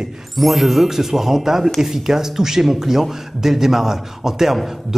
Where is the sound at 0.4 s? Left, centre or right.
Centre.